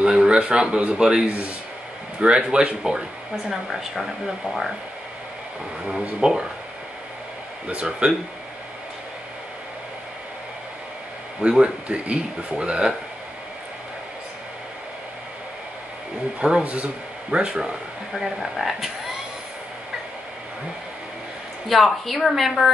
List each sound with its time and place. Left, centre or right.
0.0 s a man's voice: centre
3.4 s speech: centre
5.9 s a man's voice: centre
7.6 s speech: right
11.4 s speech: centre
16.3 s speech: right
18.2 s speech: centre
21.6 s speech: centre